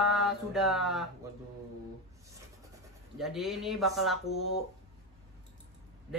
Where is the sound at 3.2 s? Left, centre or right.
Centre.